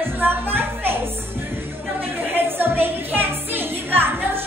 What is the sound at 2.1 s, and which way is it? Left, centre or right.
Music, right.